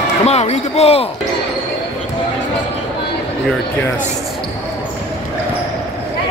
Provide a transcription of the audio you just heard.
Come on, we need the ball. We are guests.